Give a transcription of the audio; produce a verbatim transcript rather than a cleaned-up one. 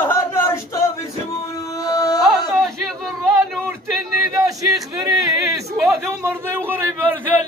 أنا اشطب سبولو. أنا شي ضران ورتني ذا شيخ دريس وذو مرضي وغريب.